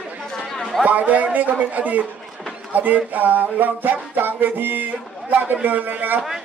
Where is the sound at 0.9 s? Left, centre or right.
Right.